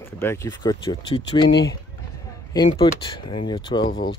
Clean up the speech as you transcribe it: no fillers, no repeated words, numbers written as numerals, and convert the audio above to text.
The back you've got your 220 input and your 12 volt.